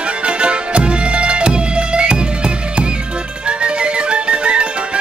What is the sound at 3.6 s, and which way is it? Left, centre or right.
Music, right.